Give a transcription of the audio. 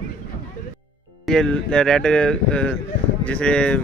ये रेड जिसे।